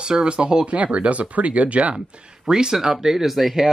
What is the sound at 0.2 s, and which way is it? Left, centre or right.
Speech, right.